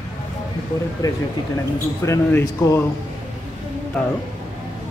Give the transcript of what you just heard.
Y por el precio aquí tenemos un freno de disco.